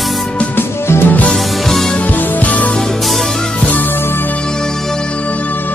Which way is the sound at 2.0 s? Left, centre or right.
Left.